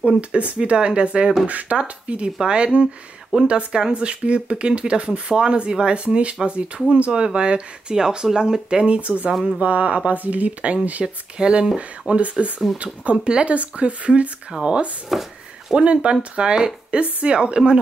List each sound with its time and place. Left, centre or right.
0.2 s speech: right
15.1 s speech: centre
15.7 s speech: right